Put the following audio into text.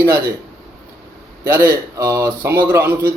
છે. ત્યારે સમગ્ર અનુસૂચિત.